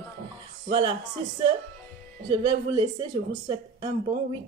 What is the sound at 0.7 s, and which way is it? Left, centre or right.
Speech, right.